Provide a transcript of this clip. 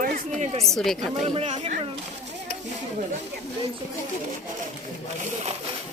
सुरेखाताई.